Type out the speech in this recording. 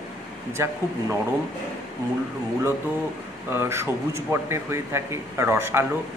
যা খুব নরম, মূলত সবুজ বর্ণের হয়ে থাকে, রসালো।